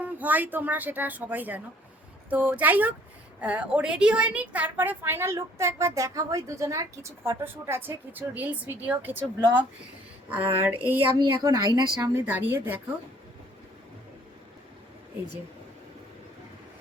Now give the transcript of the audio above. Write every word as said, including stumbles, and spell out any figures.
হয় তোমরা সেটা সবাই জানো। তো যাই হোক, ও রেডি হয়নি, তারপরে ফাইনাল লুক তো একবার দেখাবোই দুজনার। কিছু ফটোশ্যুট আছে, কিছু রিলস ভিডিও, কিছু ব্লগ। আর এই আমি এখন আয়নার সামনে দাঁড়িয়ে, দেখো এই যে।